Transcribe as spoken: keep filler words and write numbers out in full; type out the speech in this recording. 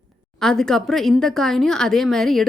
அதுக்கப்புறம் இந்த காயினையும் அதே மாதிரி.